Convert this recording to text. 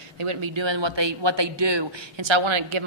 They wouldn't be doing what they do. And so I want to give